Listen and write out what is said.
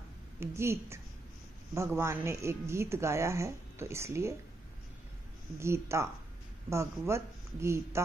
गीत, भगवान ने एक गीत गाया है तो इसलिए गीता, भगवत गीता।